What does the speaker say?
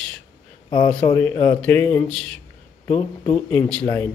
3 inch to 2 inch line.